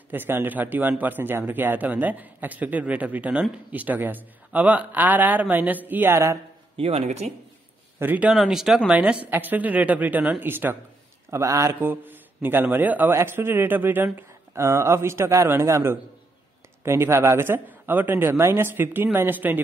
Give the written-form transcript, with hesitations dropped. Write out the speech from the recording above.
त्यस कारणले 31% चाहिँ हाम्रो के आयो त भन्दा expected rate of return on stock S। अब आरआर माइनस इआरआर, यो भनेको चाहिँ return on stock minus expected rate of return on stock। अब आरको निकाल्नु पऱ्यो। अब expected rate of return of stock R भनेको हाम्रो 25 आएको छ। अब 25 minus 15 minus 20।